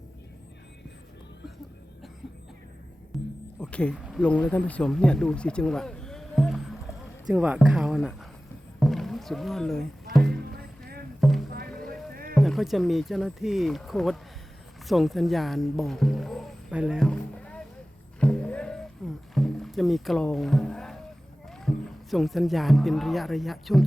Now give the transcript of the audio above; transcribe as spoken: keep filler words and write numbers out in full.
โอเค ลงแล้วท่านผู้ชมเนี่ยดูสิจังหวะ จังหวะเขาน่ะ สุดยอดเลย แล้วก็จะมีเจ้าหน้าที่โค้ช ส่งสัญญาณบอก ไปแล้ว อืม จะมีกลอง ส่งสัญญาณเป็นระยะระยะช่วง